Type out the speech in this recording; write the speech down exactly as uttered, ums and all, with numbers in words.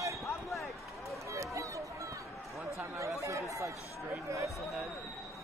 One time I wrestled this like straight musclehead.